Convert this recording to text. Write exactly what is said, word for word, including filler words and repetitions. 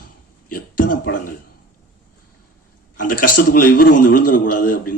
எத்தனை படங்கள். அந்த கஷ்டத்துக்குள்ளே இவரும் வந்து விழுந்துடக்கூடாது அப்படின்னு.